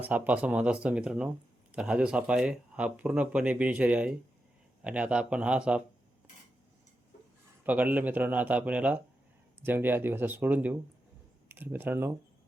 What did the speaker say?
साप असं म्हणत असतो मित्रांनो. तर हा जो साप आहे हा पूर्णपणे बिनविषारी आहे आणि आता आपण हा साप पकडला मित्रांनो. आता आपण याला जंगली आदिवासी सोडून देऊ. तर मित्रांनो.